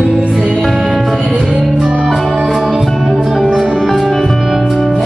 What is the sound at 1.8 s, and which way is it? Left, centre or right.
Music, right.